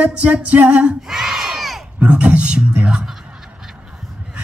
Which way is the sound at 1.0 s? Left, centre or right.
Centre.